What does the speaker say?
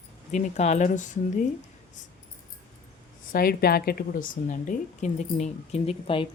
దీని కాలర్ వస్తుంది, side packet కూడా వస్తుందండి. కిందికి పైప్.